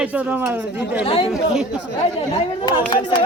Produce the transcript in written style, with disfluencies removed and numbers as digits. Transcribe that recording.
তো তোমার দিতে।